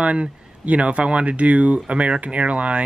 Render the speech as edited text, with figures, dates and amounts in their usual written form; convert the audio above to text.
You know, if I wanted to do American Airlines.